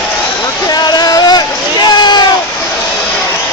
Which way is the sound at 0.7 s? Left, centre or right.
Left.